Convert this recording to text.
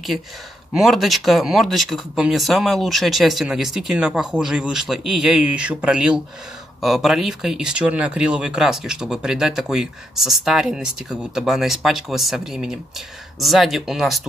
Мордочка, как по мне, самая лучшая часть, она действительно похожей вышла, и я ее еще пролил проливкой из черной акриловой краски, чтобы придать такой состаренности, как будто бы она испачкалась со временем. Сзади у нас тут